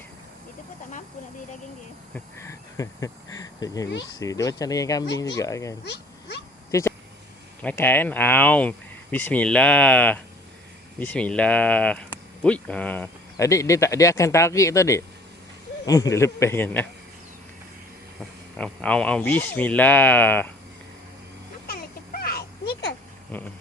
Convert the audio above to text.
Kita pun tak mampu nak beli daging dia. Daging rusa. Dia macam daging kambing juga kan. Tu makan. Au. Bismillah. Bismillah. Ui. Ha. Adik dia tak, dia akan tarik tu adik. Dia lepas kan. Au, au, au. Bismillah. Makanlah cepat. Ni ke?